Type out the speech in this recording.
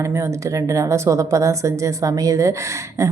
நானுமே வந்துட்டு 2 நாளாக சொதப்பாக தான் செஞ்சேன் சமையல்.